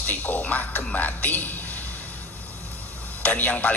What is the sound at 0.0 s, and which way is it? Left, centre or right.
A woman's voice, left.